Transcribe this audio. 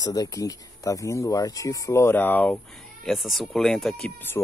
Essa daqui tá vindo arte floral. Essa suculenta aqui, pessoal.